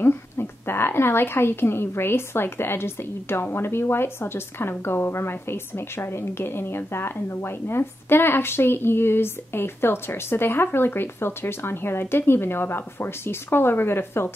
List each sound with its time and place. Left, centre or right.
0.0 s a woman's voice: left